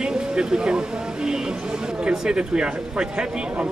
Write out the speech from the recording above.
Think that we can say that we are quite happy on.